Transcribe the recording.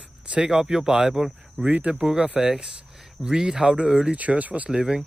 Take up your Bible, read the book of Acts, read how the early church was living.